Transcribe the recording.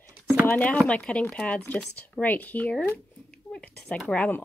So I now have my cutting pads just right here. Because I grab them